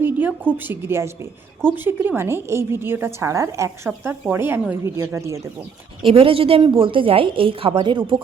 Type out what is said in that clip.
Video খুব শিগগিরই আসবে। খুব শিগগিরই মানে এই ভিডিওটা ছাড়ার এক সপ্তাহ পরেই আমি ওই ভিডিওটা দিয়ে দেবো। এবারে যদি আমি বলতে যাই এই খাবারের উপকার।